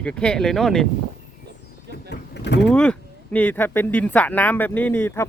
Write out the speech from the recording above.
ก็แค่เลยเนาะนี่ อู้นี่ถ้าเป็นดินสระน้ำแบบนี้นี่ถ้า